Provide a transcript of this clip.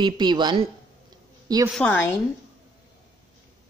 PP1, you find.